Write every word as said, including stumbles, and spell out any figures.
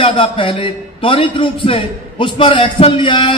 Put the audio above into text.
ज्यादा पहले त्वरित रूप से उस पर एक्शन लिया है।